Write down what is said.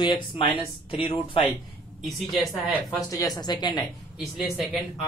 X minus 3 root 5 इसी जैसा है, फर्स्ट जैसा सेकंड है, इसलिए सेकंड।